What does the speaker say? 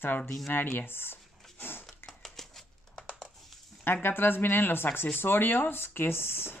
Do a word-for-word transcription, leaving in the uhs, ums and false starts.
Extraordinarias. Acá atrás vienen los accesorios, que es